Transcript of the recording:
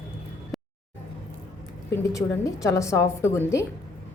పిండి చూడండి, చాలా సాఫ్ట్గా ఉంది.